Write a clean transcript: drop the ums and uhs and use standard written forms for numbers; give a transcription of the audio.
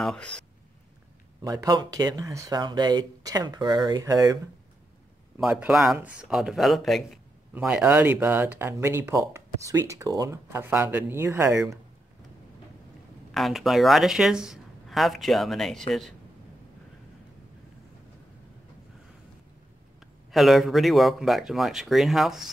House. My pumpkin has found a temporary home. My plants are developing. My Earlibird and mini pop sweet corn have found a new home. And my radishes have germinated. Hello everybody, welcome back to Mike's Greenhouse.